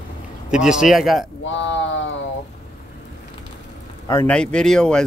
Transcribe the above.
Did you see I got... Wow. Our night video was